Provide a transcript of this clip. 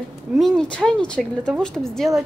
Мини-чайничек для того, чтобы сделать.